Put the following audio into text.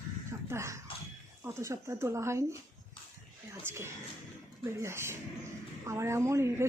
গত সপ্তাহে তোলা হয়নি, আজকে বেরিয়ে আসি। আমার এমন।